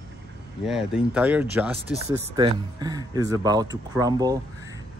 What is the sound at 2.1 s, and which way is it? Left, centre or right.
Speech, centre.